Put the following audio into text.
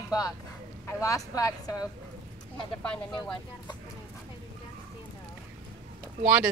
Buck. I lost Buck, so I had to find a new one. Wanda.